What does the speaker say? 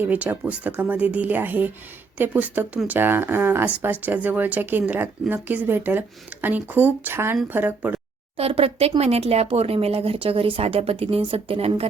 सेवेच्या पुस्तकामध्ये दिले आहे. ते पुस्तक तुमच्या आसपासच्या जवळच्या केंद्रात नक्कीच भेटेल आणि खूप छान फरक पडतो. तर प्रत्येक महिन्यातल्या पौर्णिमेला घरच्या घरी साध्या पद्धतीने सत्यनारायण.